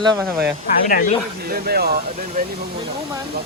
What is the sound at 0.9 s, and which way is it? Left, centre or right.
Speech, left.